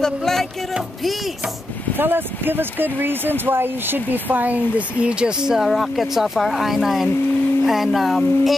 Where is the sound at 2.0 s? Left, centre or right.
Right.